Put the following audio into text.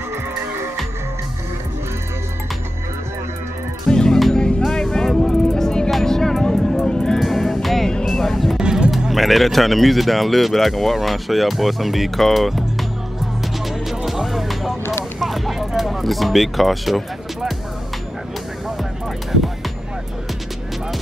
Hey man, I see you got a shirt on. Hey. Man, they done turned the music down a little bit. I can walk around and show y'all boys some of these cars. This is a big car show.